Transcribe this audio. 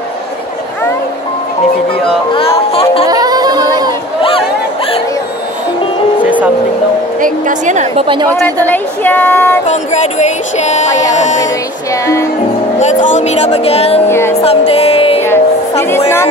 Ini video. Ketemu lagi. Say something dong. Eh, kasihan ah bapaknya Oci. Congratulations. Congratulations. Oh ya, congratulations. Let's all meet up again someday. Yes. This is Somewhere. Not